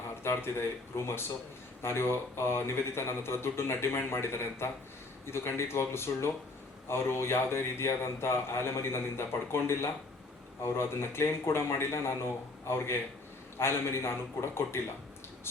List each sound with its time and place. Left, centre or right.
0.2 s a man's voice: left